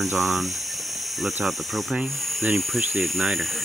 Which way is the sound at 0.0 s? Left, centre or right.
Centre.